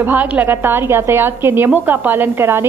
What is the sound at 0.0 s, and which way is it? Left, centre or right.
A woman's voice, right.